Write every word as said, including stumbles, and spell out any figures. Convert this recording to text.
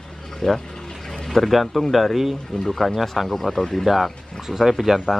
ya. Tergantung dari indukannya sanggup atau tidak. Maksud saya pejantan.